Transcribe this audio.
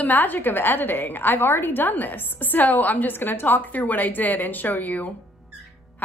The magic of editing, I've already done this. So I'm just gonna talk through what I did and show you.